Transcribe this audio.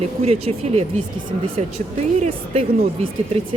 Куряче філе 274, стегно 230.